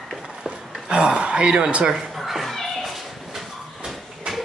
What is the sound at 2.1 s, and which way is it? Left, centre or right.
Children playing, centre.